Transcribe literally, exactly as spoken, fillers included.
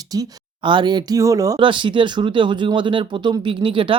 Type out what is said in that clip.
আর এটি হলো শীতের শুরুতে হুজুগ মাতুনের প্রথম পিকনিক এটা।